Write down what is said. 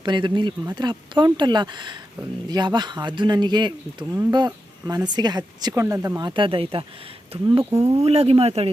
ಅಪ್ಪನ ಎದುರು ಮಾತ್ರ ಅಪ್ಪ ಉಂಟಲ್ಲ ಯಾವ ಅದು ನನಗೆ ತುಂಬ ಮನಸ್ಸಿಗೆ ಹಚ್ಚಿಕೊಂಡಂಥ ಮಾತಾದಾಯ್ತಾ. ತುಂಬ ಕೂಲಾಗಿ ಮಾತಾಡಿದ.